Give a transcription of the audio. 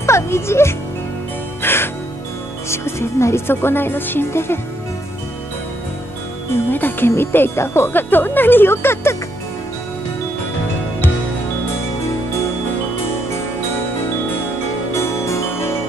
っぱみじ。所詮なり損ないのシンデレラ。夢だけ見ていた方がどんなに良かったか。